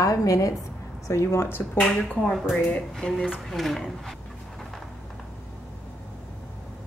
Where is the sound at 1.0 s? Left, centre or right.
Left.